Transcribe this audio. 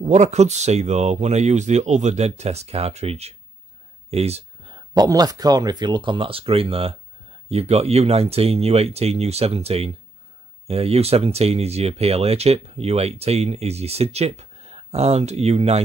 What I could see though when I use the other dead test cartridge is bottom left corner, if you look on that screen there, you've got U19, U18, U17. U17 is your PLA chip, U18 is your SID chip, and U19